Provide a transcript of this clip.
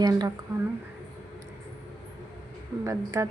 ધ્યાન રાખવાનું. બધા.